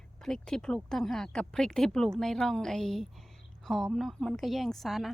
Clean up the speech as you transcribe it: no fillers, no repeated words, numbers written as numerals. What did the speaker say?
พริกที่ปลูกต่างหากกับพริกที่ปลูกในร่องไอ หอมเนาะมันก็แย่งสารอา